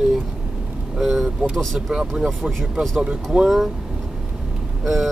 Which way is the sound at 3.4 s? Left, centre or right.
Centre.